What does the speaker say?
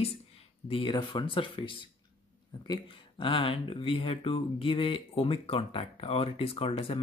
The roughened surface. Okay, and we have to give a ohmic contact, or it is called as a